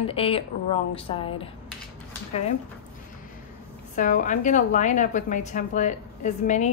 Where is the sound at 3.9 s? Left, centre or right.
Left.